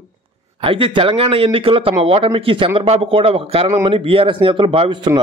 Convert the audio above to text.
అయితే తెలంగాణ ఎన్నికల్లో తమ ఓటమికి చంద్రబాబు కూడా ఒక కారణమని బీఆర్ఎస్ నేతలు భావిస్తున్నారు.